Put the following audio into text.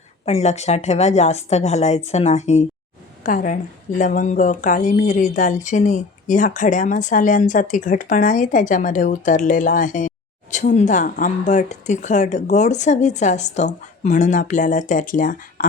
पण लक्षात ठेवा, जास्त घालायचं नाही, कारण लवंग, काळी मिरी, दालचिनी ह्या खड्या मसाल्यांचा तिखटपणाही त्याच्यामध्ये उतरलेला आहे. छुंदा आंबट, तिखट, गोड चवीचा असतो, म्हणून आपल्याला त्यातल्या.